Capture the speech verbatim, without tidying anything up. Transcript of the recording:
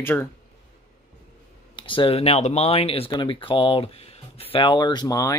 So now the mine is gonna be called Fowler's Mine.